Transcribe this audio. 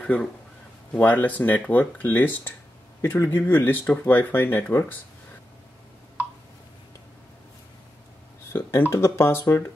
Your wireless network list. It will give you a list of Wi-Fi networks. So enter the password.